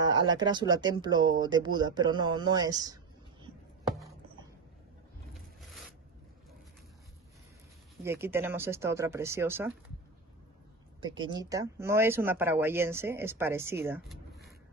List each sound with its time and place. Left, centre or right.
0.0 s speech: centre
8.0 s speech: centre
11.0 s speech: centre